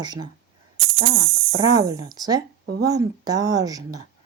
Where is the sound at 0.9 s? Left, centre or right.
Right.